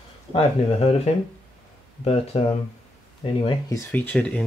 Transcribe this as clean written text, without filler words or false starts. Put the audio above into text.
I've never heard of him, but anyway, he's featured in